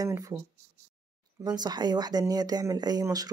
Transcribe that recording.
من فوق. بنصح اي واحدة ان هي تعمل اي مشروع.